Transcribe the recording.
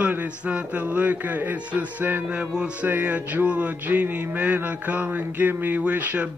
But it's not the liquor, it's the sand that will say a jeweler, genie, man, a calling, give me wish a.